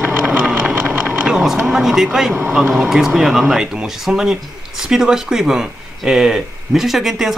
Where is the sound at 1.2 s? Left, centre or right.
Centre.